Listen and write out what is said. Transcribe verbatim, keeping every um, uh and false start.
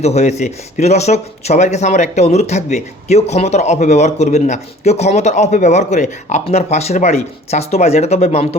হয়েছে। প্রিয় দর্শক, সবার কাছে আমার একটা অনুরোধ থাকবে, কেউ ক্ষমতার অপব্যবহার করবেন না। কেউ ক্ষমতার অপব্যবহার করে আপনার পাশের বাড়ি স্বাস্থ্য বা যেটা তবে মামতো।